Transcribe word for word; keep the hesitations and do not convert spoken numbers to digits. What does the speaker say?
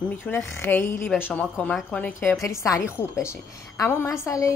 می‌تونه خیلی به شما کمک کنه که خیلی سریع خوب بشین. اما مسئله.